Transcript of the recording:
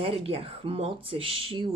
Energiach mocy, siły.